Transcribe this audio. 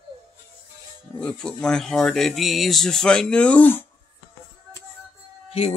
I would put my heart at ease if I knew. He